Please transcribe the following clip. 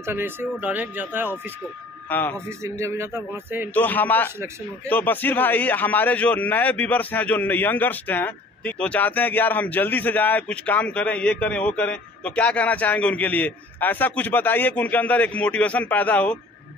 नहीं से वो डायरेक्ट जाता है ऑफिस को। हाँ, ऑफिस इंडिया में जाता है, वहाँ से तो हमारा सिलेक्शन होके। तो बशीर भाई, हमारे जो नए व्यूअर्स हैं, जो यंगर्स हैं, ठीक, तो चाहते हैं कि यार हम जल्दी से जाएं, कुछ काम करें, ये करें, वो करें, तो क्या कहना चाहेंगे उनके लिए? ऐसा कुछ बताइए कि उनके अंदर एक मोटिवेशन पैदा हो।